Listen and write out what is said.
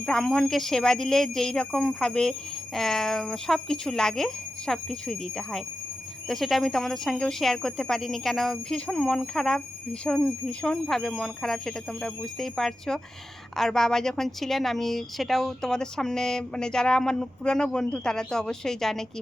ব্রাহ্মণকে সেবা দিলে যেই রকমভাবে সব কিছু লাগে, সব কিছুই দিতে হয়। তো সেটা আমি তোমাদের সঙ্গেও শেয়ার করতে পারিনি, কেন ভীষণ মন খারাপ, ভীষণ ভীষণভাবে মন খারাপ, সেটা তোমরা বুঝতেই পারছো। আর বাবা যখন ছিলেন আমি সেটাও তোমাদের সামনে, মানে যারা আমার পুরানো বন্ধু তারা তো অবশ্যই জানে কি।